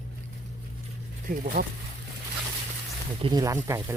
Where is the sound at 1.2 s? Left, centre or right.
Right.